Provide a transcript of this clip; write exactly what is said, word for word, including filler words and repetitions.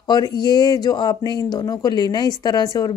और ये जो आपने इन दोनों को लेना है इस तरह से और।